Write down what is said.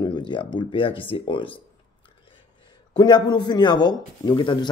Nou jodi a, boul pè a ki se 11. Kounye a pou nou fini avè w, nou gentan di.